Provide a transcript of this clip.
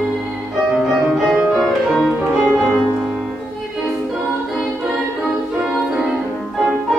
Voi vi state vergognose.